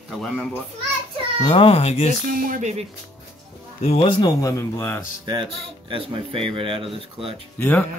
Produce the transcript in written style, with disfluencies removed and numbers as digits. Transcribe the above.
The lemon blast? No, I guess. There's no more, baby. There was no lemon blast. That's my favorite out of this clutch. Yeah.